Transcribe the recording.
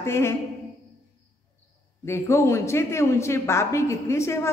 हैं। देखो, ऊंचे ते ऊंचे बाप भी कितनी सेवा।